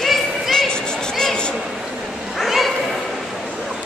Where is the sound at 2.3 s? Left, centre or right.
Centre.